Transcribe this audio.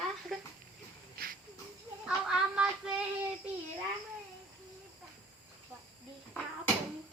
เอาอามาเซตีละ สวัสดีครับผม.